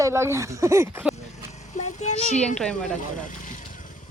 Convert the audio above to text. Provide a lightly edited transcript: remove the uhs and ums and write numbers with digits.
ಶ್ರೀ ಹೆಂಗ್ ಟ್ರೈ ಮಾಡಕ್.